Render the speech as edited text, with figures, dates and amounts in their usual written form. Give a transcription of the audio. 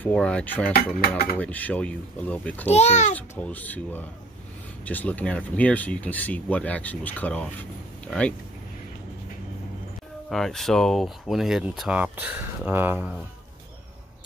Before I transfer them in, I'll go ahead and show you a little bit closer as opposed to just looking at it from here, so you can see what actually was cut off. All right. So went ahead and topped.